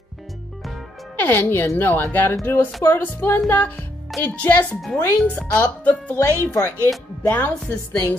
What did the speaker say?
And you know I gotta do a squirt of Splenda. It just brings up the flavor. It balances things.